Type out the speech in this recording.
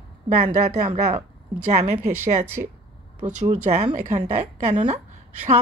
বান্দ্রাতে আমরা জ্যামে ফেসে আছি, প্রচুর জ্যাম এখানটায়, কেননা